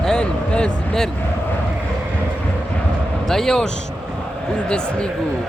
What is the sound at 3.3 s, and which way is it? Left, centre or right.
Speech, centre.